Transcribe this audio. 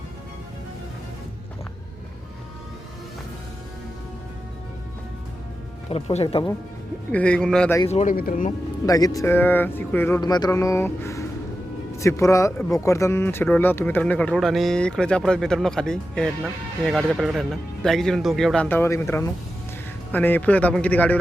तर पाहू शकता आपण, इकडून दागीच रोड आहे मित्रांनो. दागीच इकडे रोड मित्रांनो, सिपुरा भोकरदन शिडोला जातो मित्रांनो इकडे रोड. आणि इकडे जाफराबाद मित्रांनो खाली हे आहेत ना, हे गाडीच्या पलीकडे आहेत ना, जागीची 2 किलोमीटर अंतरावर आहे मित्रांनो. आणि पाहू शकता आपण किती गाडी.